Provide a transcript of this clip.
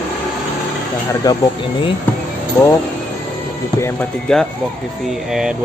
Yang harga box ini, box GPE 43, box GPE.